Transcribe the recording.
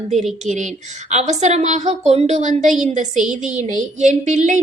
வந்திருக்கிறேன். அவசரமாக கொண்டு வந்த இந்த செய்தியினை என் பிள்ளை.